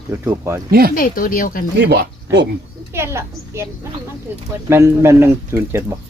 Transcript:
จุดธูปขออยู่ เนี่ย ได้ตัวเดียวกัน นี่บ่ผม เปลี่ยนละเปลี่ยนมันถือคน แม่นแม่น107บ่